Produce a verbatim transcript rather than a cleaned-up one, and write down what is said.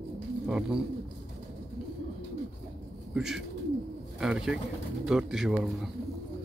Pardon. üç erkek, dört dişi var burada.